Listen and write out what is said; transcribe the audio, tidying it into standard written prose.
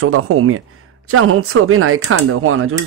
收到后面。这样从侧边来看的话呢，就是。